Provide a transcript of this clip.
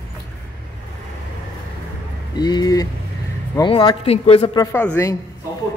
E vamos lá que tem coisa pra fazer, hein?